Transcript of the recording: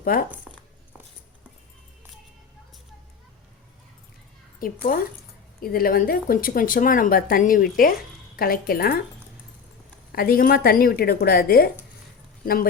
இப்போது இதில் வந்து கொஞ்சம் கொஞ்சமாக நம்ம தண்ணி விட்டு கலக்கலாம். அதிகமாக தண்ணி விட்டுடக்கூடாது. நம்ம.